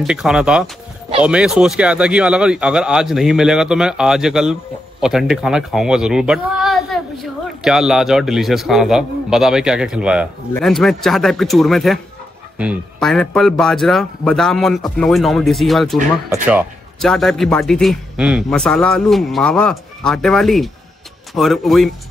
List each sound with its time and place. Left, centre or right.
0.0 s speech: centre